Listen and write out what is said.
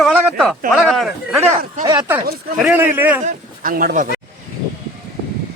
ಒಳಗತ್ತು ಒಳಗತ್ತು ready. ಸರಿ ಅಣ್ಣ, ಇಲ್ಲಿ. ಹಂಗ್ ಮಾಡ್ಬಾರ್ದು.